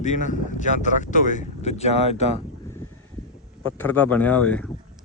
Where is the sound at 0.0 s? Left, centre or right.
Centre.